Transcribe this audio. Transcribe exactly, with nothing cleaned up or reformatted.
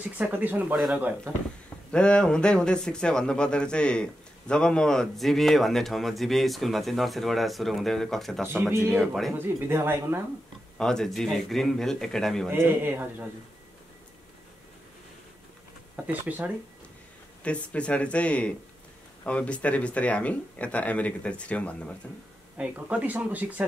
शिक्षा कतिसम्म बढेर गयो त? र हुँदै हुँदै शिक्षा भन्नुपर्दाखेरि चाहिँ जब म जिबिए भन्ने ठाउँमा जिबिए स्कुलमा चाहिँ नर्सरीबाट सुरु हुँदै हुँदै कक्षा दससम्म जिबिएमा पढेँ। विद्यालयको नाम? हजुर, जिबिए ग्रिन भेल एकाडेमी भन्छ। ए ए हजुर हजुर। त्यस पछाडि? त्यस पछाडि चाहिँ अब बिस्तारै बिस्तारै हामी यता अमेरिकातिर छिर्यौँ भन्नुपर्छ। ए, कतिसम्मको शिक्षा?